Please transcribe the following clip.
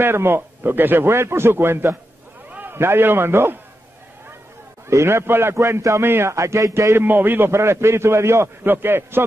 Enfermo, porque se fue él por su cuenta. Nadie lo mandó. Y no es por la cuenta mía, aquí hay que ir movidos por el Espíritu de Dios, los que son.